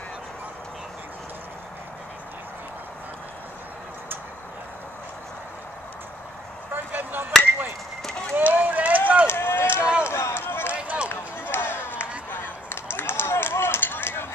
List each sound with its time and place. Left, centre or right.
6.7 s a sound: right
8.4 s run: right
9.3 s run: left
10.0 s run: left
10.4 s run: left
10.7 s run: right
11.1 s run: left